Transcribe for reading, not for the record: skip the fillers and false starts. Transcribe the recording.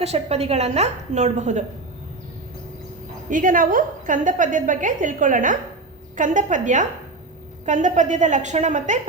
ಷಟ್ಪದಿಗಳನ್ನು ನೋಡಬಹುದು. ಈಗ ನಾವು ಕಂದ ಪದ್ಯದ ಬಗ್ಗೆ ತಿಳ್ಕೊಳ್ಳೋಣ. ಕಂದ ಪದ್ಯದ ಲಕ್ಷಣ ಮತ್ತು